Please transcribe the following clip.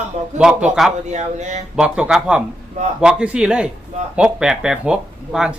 บอกตัวกลับ เดียวแน่ บอกตัวกลับพร้อม บอก บอกที่ซี่เลย บอก 6886วาง